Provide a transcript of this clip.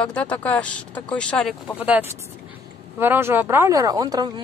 Когда такой шарик попадает в ворожего бравлера, он